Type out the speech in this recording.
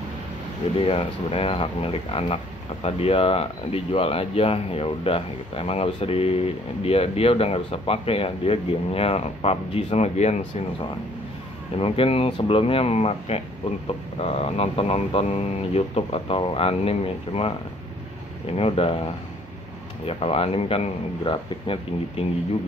Jadi ya sebenarnya hak milik anak, kata dia dijual aja ya udah gitu. Emang nggak bisa dia udah nggak bisa pakai ya, dia gamenya PUBG sama Genshin soalnya. Ya mungkin sebelumnya memakai untuk nonton-nonton YouTube atau anime ya, cuma ini udah ya kalau anime kan grafiknya tinggi-tinggi juga.